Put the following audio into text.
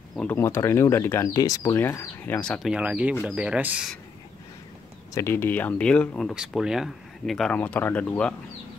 Untuk motor ini udah diganti spoolnya, yang satunya lagi udah beres. Jadi diambil untuk spoolnya. Ini karena motor ada dua.